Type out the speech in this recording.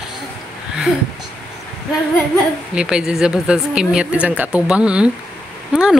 Lipay dyan basta sa kimyat isang katubang. Ngano?